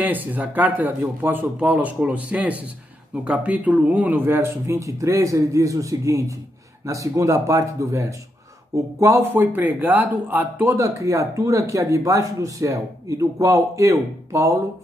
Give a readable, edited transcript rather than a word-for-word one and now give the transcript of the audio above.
A carta do apóstolo Paulo aos Colossenses, no capítulo 1, no verso 23, ele diz o seguinte, na segunda parte do verso: o qual foi pregado a toda criatura que há debaixo do céu, e do qual eu, Paulo,